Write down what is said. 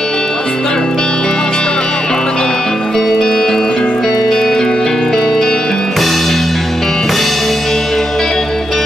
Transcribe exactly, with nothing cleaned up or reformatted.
Master! Master!